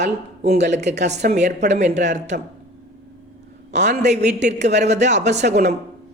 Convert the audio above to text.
உங்களுக்கு கஷ்டம் ஏற்படும் என்ற அர்த்தம். ஆந்தை வீட்டிற்கு வருவது அபசகுணம்.